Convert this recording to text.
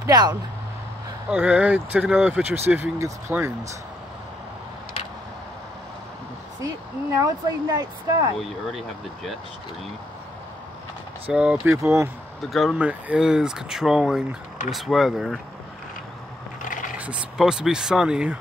Down. Okay, take another picture, see if you can get the planes. See, now it's like night sky. Well, you already have the jet stream. So, people, the government is controlling this weather. It's supposed to be sunny.